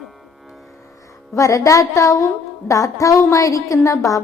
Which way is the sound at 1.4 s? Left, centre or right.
Left.